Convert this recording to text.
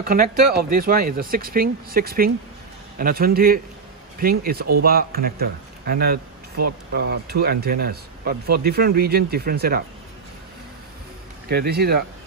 Connector of this one is a 6 pin, 6 pin, and a 20 pin is OBA connector, and for two antennas, but for different region, different setup. Okay, this is a